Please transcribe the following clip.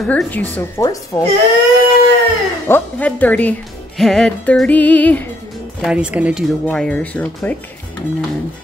Heard you so forceful. Oh, head 30. Head 30. Daddy's gonna do the wires real quick and then.